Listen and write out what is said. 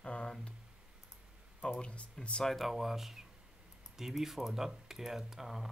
And inside our DB folder, create a